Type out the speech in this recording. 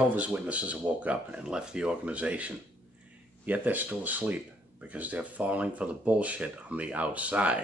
Jehovah's Witnesses woke up and left the organization. Yet they're still asleep because they're falling for the bullshit on the outside.